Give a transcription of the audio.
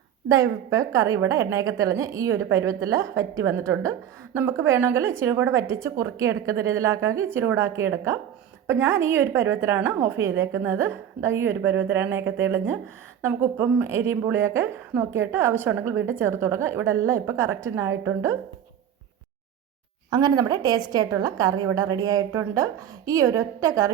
ഇതാ ഇപ്പോൾ കറി ഇവിടെ എണ്ണയൊക്കെ തെളിഞ്ഞ് ഈ ഒരു പരുവത്തിൽ വറ്റി വന്നിട്ടുണ്ട്. നമുക്ക് വേണമെങ്കിൽ ഇച്ചിരി കൂടെ വറ്റിച്ച് കുറുക്കിയെടുക്കുന്ന രീതിയിലാക്കാമെങ്കിൽ ഇച്ചിരി കൂടെ ആക്കിയെടുക്കാം. അപ്പോൾ ഞാൻ ഈ ഒരു പരുവത്തിലാണ് ഓഫ് ചെയ്തേക്കുന്നത്. ഈ ഒരു പരുവത്തിൽ എണ്ണയൊക്കെ തെളിഞ്ഞ് നമുക്ക് ഉപ്പും എരിയും പുളിയൊക്കെ നോക്കിയിട്ട് ആവശ്യമുണ്ടെങ്കിൽ വീണ്ടും ചേർത്ത് കൊടുക്കുക. ഇവിടെ എല്ലാം ഇപ്പോൾ കറക്റ്റിനായിട്ടുണ്ട്. അങ്ങനെ നമ്മുടെ ടേസ്റ്റി ആയിട്ടുള്ള കറി ഇവിടെ റെഡി ആയിട്ടുണ്ട്. ഈ ഒരൊറ്റ കറി.